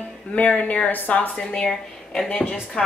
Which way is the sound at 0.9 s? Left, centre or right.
Left.